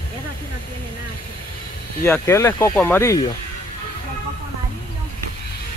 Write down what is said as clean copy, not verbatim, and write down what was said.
Eso sí no tiene nada. Y aquel es coco amarillo. El coco amarillo.